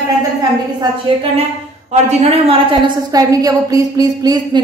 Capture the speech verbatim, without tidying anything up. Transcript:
Friends and family के साथ share करना है। और जिन्होंने हमारा चैनल सब्सक्राइब नहीं किया वो please please please.